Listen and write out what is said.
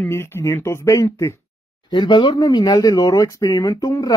1520. El valor nominal del oro experimentó un